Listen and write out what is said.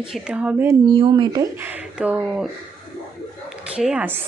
খেতে হবে, নিয়ম এটাই। তো খেয়ে আসছি।